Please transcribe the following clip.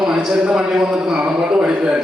മനുഷ്യന്റെ മണ്ണി വന്നിട്ട് നാടൻപാട്ട് പഠിക്കുക.